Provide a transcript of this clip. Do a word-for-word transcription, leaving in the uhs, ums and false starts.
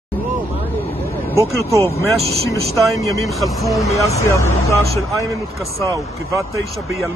בוקר טוב, מאה שישים ושניים ימים חלפו מאז היעדרותה של היימנוט קסאו, כבת תשע בילמה.